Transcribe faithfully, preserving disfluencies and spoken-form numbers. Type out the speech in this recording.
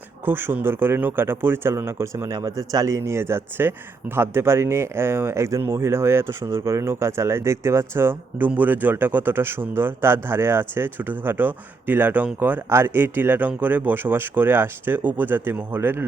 খুব সুন্দর করে নৌকাটা পরিচালনা করছে, মানে আমাদের চালিয়ে নিয়ে যাচ্ছে। ভাবতে পারিনি একজন মহিলা হয়ে এত সুন্দর করে নৌকা চালায়। দেখতে পাচ্ছ ডুম্বুরের জলটা কতটা সুন্দর, তার ধারে আছে ছোটোখাটো টিলাটঙ্কর, আর এই টিলাটঙ্করে বসবাস করে আসছে উপজাতি মহলের।